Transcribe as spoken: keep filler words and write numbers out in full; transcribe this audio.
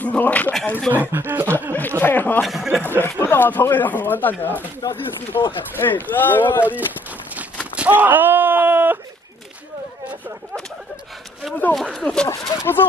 石头，哎，对吗？我打头一完蛋了，到这石头，哎，我搞的。啊！哎，不错，不错，不错。